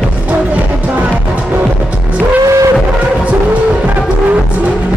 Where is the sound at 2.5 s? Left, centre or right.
Right.